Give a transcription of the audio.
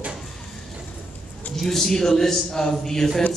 You see the list of the offenses.